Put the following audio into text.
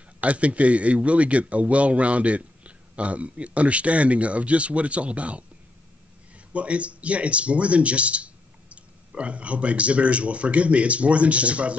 I think they really get a well-rounded understanding of just what it's all about. Well, it's more than just, I hope my exhibitors will forgive me, it's more than just about